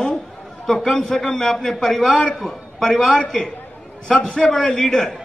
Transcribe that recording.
हूं तो कम से कम मैं अपने परिवार के सबसे बड़े लीडर।